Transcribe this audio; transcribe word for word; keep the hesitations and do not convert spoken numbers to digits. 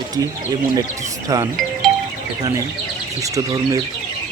এটি এমন একটি স্থান, এখানে খ্রিস্ট ধর্মের।